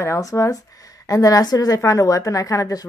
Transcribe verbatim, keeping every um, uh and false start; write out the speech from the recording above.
Else was. And then as soon as I found a weapon, I kind of just